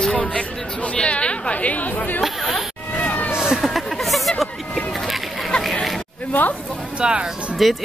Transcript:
Gewoon echt, dit is nog niet eens 1 bij 1. Sorry. En wat? Taart. Dit